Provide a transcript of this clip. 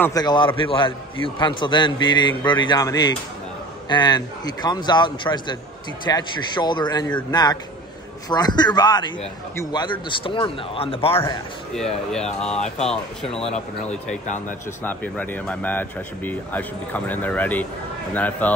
Don't think a lot of people had you penciled in beating Rudy Dominique. No. And he comes out and tries to detach your shoulder and your neck from your body. Yeah. You weathered the storm, though, on the bar half. Yeah. I felt I shouldn't have let up an early takedown. That's just not being ready in my match. I should be coming in there ready. And then I felt